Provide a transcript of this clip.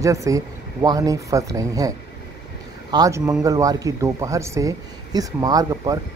वजह से वाहनें फंस रही हैं। आज मंगलवार की दोपहर से इस मार्ग पर।